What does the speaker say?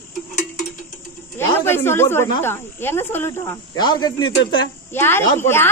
எங்க போய் சொல்ல சொல்லிட்டோம்? எங்க சொல்லட்டும்? யார் கட்டி நீ தடுத்த? யார்?